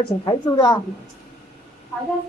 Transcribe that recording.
从开走的啊。